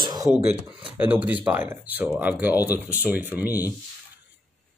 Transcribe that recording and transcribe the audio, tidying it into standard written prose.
So good, and nobody's buying it. So I've got all the story for me.